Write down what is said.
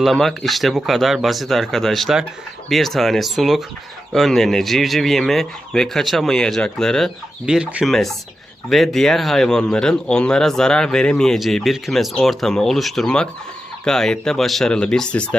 Hazırlamak işte bu kadar basit arkadaşlar. Bir tane suluk, önlerine civciv yemi ve kaçamayacakları bir kümes ve diğer hayvanların onlara zarar veremeyeceği bir kümes ortamı oluşturmak gayet de başarılı bir sistem.